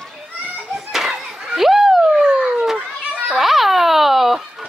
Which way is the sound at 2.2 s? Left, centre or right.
Centre.